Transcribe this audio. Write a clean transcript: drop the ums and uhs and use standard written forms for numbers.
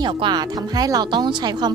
นียวกว่าทำให้เราต้องใช้ความ